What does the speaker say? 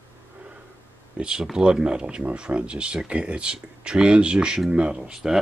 It's the blood metals, my friends. It's transition metals. That